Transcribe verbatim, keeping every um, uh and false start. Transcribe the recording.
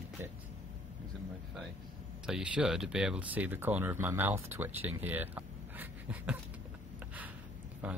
Hit is in my face. So you should be able to see the corner of my mouth twitching here.